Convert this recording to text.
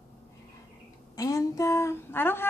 And I don't have